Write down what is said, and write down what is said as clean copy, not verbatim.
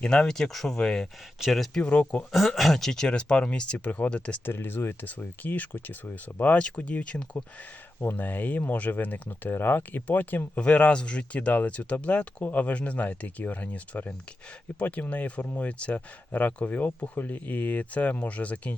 І навіть якщо ви через півроку чи через пару місяців приходите, стерилізуєте свою кішку чи свою собачку, дівчинку, у неї може виникнути рак, і потім ви раз в житті дали цю таблетку, а ви ж не знаєте, який організм тваринки. І потім в неї формуються ракові опухолі, і це може закінчитися.